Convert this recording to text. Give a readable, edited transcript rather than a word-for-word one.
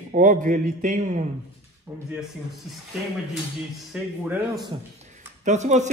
Óbvio, ele tem um, vamos dizer assim, um sistema de segurança. Então, se você